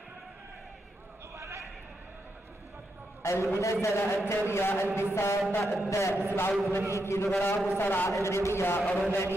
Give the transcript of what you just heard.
المنازلة التالية البساط باء 87 كيلوغرام، مصارعة إغريقية رومانية.